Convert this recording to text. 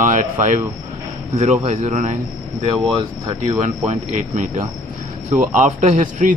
At 50509 there was 31.8 meter. So after history,